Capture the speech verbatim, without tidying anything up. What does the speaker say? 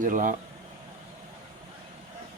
செஞ்சிடலாம்.